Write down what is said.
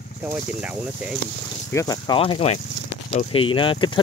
Cái quá trình đậu nó sẽ rất là khó ha các bạn. Đôi khi nó kích thích.